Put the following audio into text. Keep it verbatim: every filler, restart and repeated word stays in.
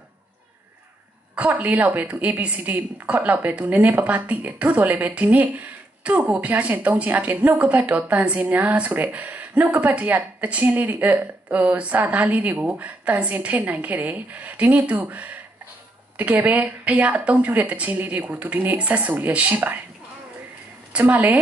chord လေးလောက်ပဲသူ A B C D chord လောက်ပဲသူနည်းနည်းပါးပါးသိတယ်။သို့တော်လည်းပဲဒီနေ့သူ့ကိုဘုရားရှင်သုံးခြင်းအပြင်နှုတ်ကပတ်တော်တန်စင်များဆိုတဲ့နှုတ်ကပတ်တရားသီချင်းလေးတွေအဲဟိုစာသားလေးတွေကိုတန်စင်ထည့်နိုင်ခဲ့တယ်။ဒီနေ့သူတကယ်ပဲဘုရားအသုံးပြုတဲ့သီချင်းလေးတွေကိုသူဒီနေ့ဆက်ဆိုလျက်ရှိပါတယ်။ကျမလည်း။